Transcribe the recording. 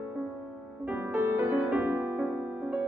(no speech)